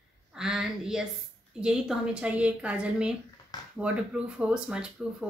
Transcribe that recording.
And yes, यही तो हमें चाहिए काजल में, वाटर प्रूफ हो, स्मज प्रूफ हो।